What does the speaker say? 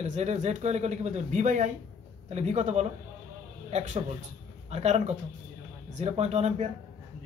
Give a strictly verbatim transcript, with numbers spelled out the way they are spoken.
Z Z coil equal কি বলতে V by I. তাহলে ভি কত বলো? একশো ভোল্ট। আর কারেন্ট কত? Zero point one ampere.